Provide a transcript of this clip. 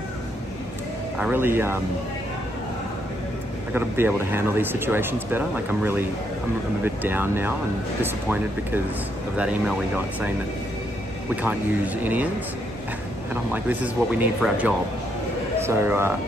I really, I gotta be able to handle these situations better. Like I'm a bit down now and disappointed because of that email we got saying that we can't use in-ears. And I'm like, this is what we need for our job. So.